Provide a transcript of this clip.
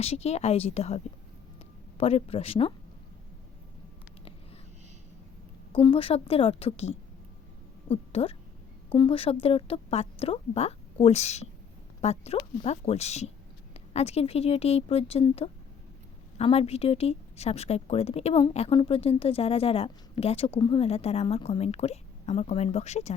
নাসিকে আয়োজিত হবে। পরের প্রশ্ন, কুম্ভ শব্দের অর্থ কী? উত্তর, কুম্ভ শব্দের অর্থ পাত্র বা কলসি, পাত্র বা কলসি। আজকের ভিডিওটি এই পর্যন্ত। আমার ভিডিওটি সাবস্ক্রাইব করে দেবে এবং এখনও পর্যন্ত যারা যারা গেছো কুম্ভমেলা তারা আমার কমেন্ট করে আমার কমেন্ট বক্সে জানাবে।